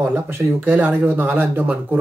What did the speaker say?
പക്ഷേ UK-യിലാണെങ്കിൽ ഒരു 4-5 മണിക്കൂർ.